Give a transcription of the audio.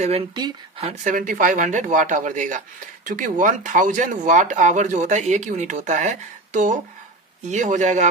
7500 watt hour देगा। क्योंकि 1000 watt hour जो होता है एक यूनिट होता है, तो ये हो जाएगा।